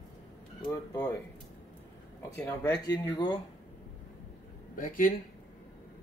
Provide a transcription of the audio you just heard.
Good boy. Okay, now back in you go. Back in.